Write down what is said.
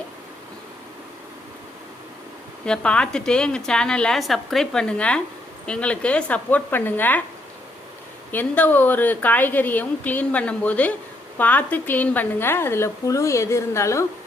இதை பார்த்துட்டு எங்கள் சேனலை சப்ஸ்கிரைப் பண்ணுங்கள், எங்களுக்கு சப்போர்ட் பண்ணுங்கள். எந்த ஒரு காய்கறியும் க்ளீன் பண்ணும்போது பார்த்து க்ளீன் பண்ணுங்கள். அதில் புழு எது இருந்தாலும்.